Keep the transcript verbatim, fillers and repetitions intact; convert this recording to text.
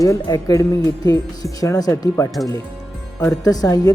Academy येथे शिक्षणासाठी पाठवले. अर्थसहाय्य.